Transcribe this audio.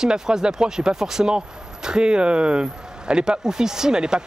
Si ma phrase d'approche n'est pas forcément très... elle n'est pas oufissime, elle n'est pas